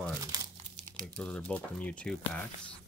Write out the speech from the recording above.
Those are both the Mewtwo packs.